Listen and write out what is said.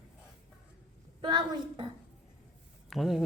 또 하고 싶다. 아니, 이거.